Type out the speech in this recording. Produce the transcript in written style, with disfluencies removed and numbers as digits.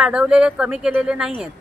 वाढवलेले, कमी केलेले नाही आहेत.